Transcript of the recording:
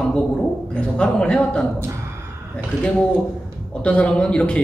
방법으로 계속 활용을 해왔다는 겁니다. 네, 그게 뭐 어떤 사람은 이렇게.